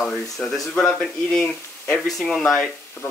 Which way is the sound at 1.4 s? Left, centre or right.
Left.